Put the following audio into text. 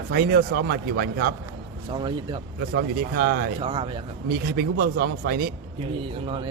ไฟต์นี้ซ้อมมากี่วันครับ 2 อาทิตย์ครับ ก็ซ้อมอยู่ที่ค่าย ช.5 พยัคฆ์ครับ มีใครเป็นคู่ซ้อมไฟต์นี้ พี่ๆน้องๆใน